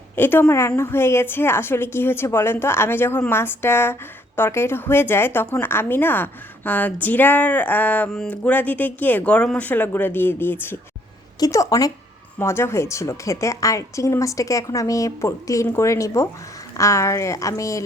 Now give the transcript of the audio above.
এই তো আমার রান্না হয়ে গেছে। আসলে কি হয়েছে বলেন তো, আমি যখন মাছটা তরকারিটা হয়ে যায় তখন আমি না জিরার গুঁড়া দিতে গিয়ে গরম মশলা গুঁড়া দিয়ে দিয়েছি, কিন্তু অনেক মজা হয়েছিল খেতে। আর চিংড়ি মাছটাকে এখন আমি ক্লিন করে নিব। আর আমি